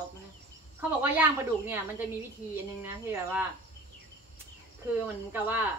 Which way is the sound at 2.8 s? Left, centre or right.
Centre.